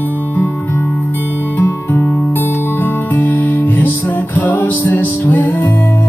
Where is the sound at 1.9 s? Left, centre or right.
Left.